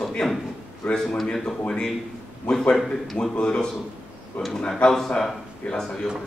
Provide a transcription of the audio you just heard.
Tiempo, pero es un movimiento juvenil muy fuerte, muy poderoso, con una causa que la salió.